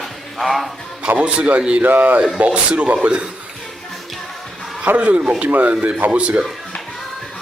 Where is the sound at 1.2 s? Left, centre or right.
Right.